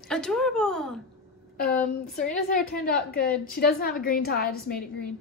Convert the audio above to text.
Adorable. Serena's hair turned out good. She doesn't have a green tie. I just made it green.